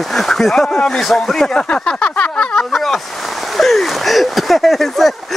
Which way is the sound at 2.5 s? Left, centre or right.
Centre.